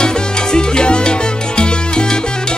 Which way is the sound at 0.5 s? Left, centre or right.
Left.